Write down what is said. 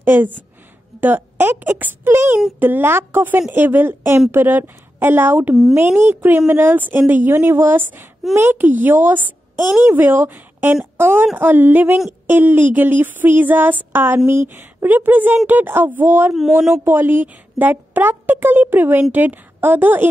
Is. The egg explained the lack of an evil emperor allowed many criminals in the universe make yours anywhere and earn a living illegally. Frieza's army represented a war monopoly that practically prevented other